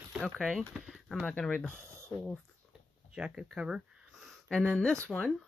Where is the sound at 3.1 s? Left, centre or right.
Centre.